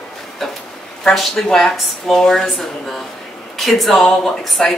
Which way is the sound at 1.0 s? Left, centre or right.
Centre.